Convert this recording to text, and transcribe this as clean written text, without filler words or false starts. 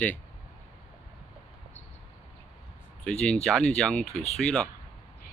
对，最近嘉陵江退水了。